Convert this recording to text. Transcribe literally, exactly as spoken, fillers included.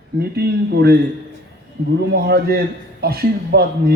Meeting করে গুরু মহারাজের আশীর্বাদ নিয়ে।